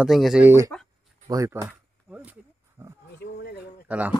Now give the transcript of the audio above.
Natin kasi buhay pa. Tala.